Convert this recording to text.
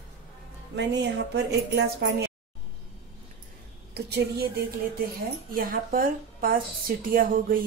मैंने यहाँ पर एक गिलास पानी, तो चलिए देख लेते हैं। यहाँ पर 5 सीटियाँ हो गई।